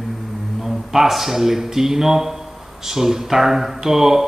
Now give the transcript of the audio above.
Non passi al lettino soltanto.